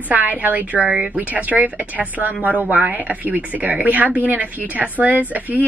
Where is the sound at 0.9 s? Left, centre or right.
Centre.